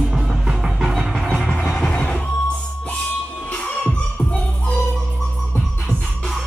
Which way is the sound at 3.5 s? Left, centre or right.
Left.